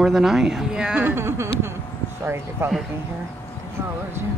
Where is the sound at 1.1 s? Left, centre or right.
Right.